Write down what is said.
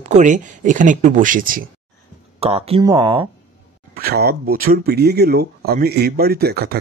করে এখানে একটু বসেছি। কাকিমা, 7 বছর পেরিয়ে গেল আমি এই বাড়িতে একা থাকি।